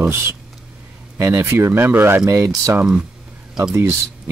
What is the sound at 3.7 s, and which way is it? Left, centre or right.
Speech, right.